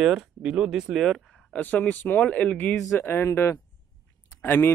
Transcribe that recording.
Below this layer, some small algae and